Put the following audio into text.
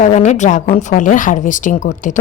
বাগানে ড্রাগন ফলের হারভেস্টিং করতে। তো।